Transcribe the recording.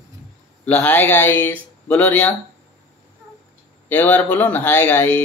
बोलो hi guys, बोलो रिया, एक बार बोलो ना हाय गाइस।